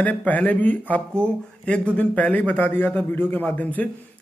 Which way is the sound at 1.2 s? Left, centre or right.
Left.